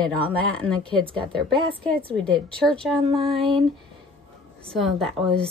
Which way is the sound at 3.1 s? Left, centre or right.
Right.